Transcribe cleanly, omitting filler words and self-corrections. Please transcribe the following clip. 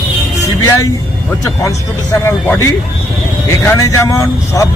CBI হচ্ছে constitutional body. এখানে যেমন সব।